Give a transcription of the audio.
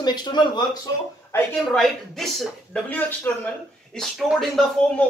External work, so I can write this W external is stored in the form of